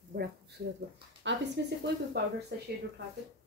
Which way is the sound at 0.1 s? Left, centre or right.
Right.